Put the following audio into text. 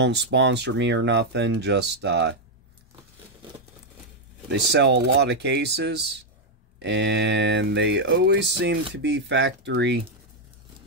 Don't sponsor me or nothing, just they sell a lot of cases, and they always seem to be factory.